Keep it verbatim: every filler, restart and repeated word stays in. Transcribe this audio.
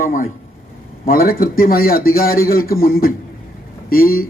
മായി വളരെ കൃത്യമായി അധികാരികൾക്ക് മുൻപിൽ ഈ.